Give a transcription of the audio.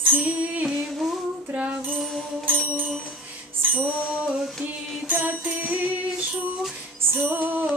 Сиву траву, спокій та тишу.